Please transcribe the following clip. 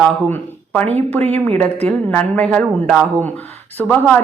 ஆகும். பணிபுரியும் இடத்தில் நன்மைகள் உண்டாகும். சுபகாரிய.